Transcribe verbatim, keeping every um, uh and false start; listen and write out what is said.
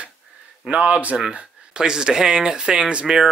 Knobs and places to hang things, mirror.